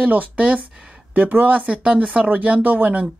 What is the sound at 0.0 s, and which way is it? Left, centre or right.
Speech, right.